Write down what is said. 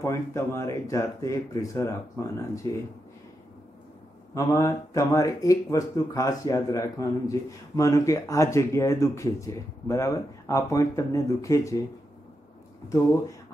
Point તમારે જાતે pressure આપવાના છે. આમાં તમારે એક વસ્તુ ખાસ યાદ રાખવાનું છે. માનો કે આ જગ્યાએ દુખે છે, બરાબર? આ પોઈન્ટ તમને દુખે છે તો.